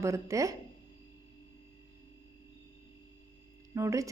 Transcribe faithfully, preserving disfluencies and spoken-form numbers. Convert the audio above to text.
ಬರುತ್ತೆ ನೋಡಿರಿ.